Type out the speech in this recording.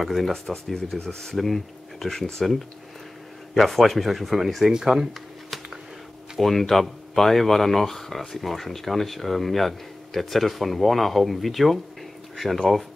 Mal gesehen, dass das diese Slim Editions sind. Ja, freue ich mich, dass ich den Film endlich sehen kann. Und dabei war dann noch, das sieht man wahrscheinlich gar nicht, ja, der Zettel von Warner Home Video. Steht dann drauf,